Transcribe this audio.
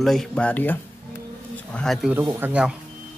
Ly 3 đĩa, 24 tốc độ khác nhau.